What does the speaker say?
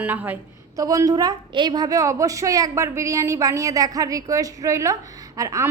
হয়। তো বন্ধুরা, এইভাবে অবশ্যই একবার বিরিয়ানি বানিয়ে দেখার রিকোয়েস্ট রইল। আর।